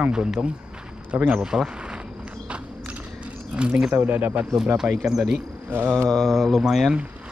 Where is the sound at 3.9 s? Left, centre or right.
Right.